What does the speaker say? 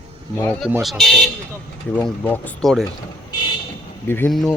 মহকুমা শাসক এবং ব্লক স্তরের বিভিন্ন।